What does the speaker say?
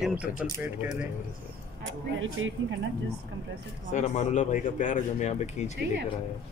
Triple पेट कह रहे हैं। पेट नहीं करना, just compress it. Sir Amanullah भाई का प्यार है जो मैं यहाँ पे खींच के लेकर आया।